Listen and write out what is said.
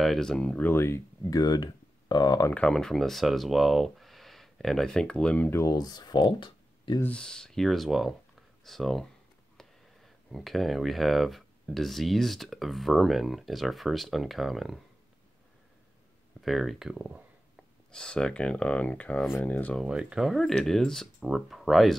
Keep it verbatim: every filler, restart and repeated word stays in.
Is a really good uh, uncommon from this set as well. And I think Lim-Dûl's Vault is here as well. So, okay, we have Diseased Vermin is our first uncommon. Very cool. Second uncommon is a white card. It is Reprisal.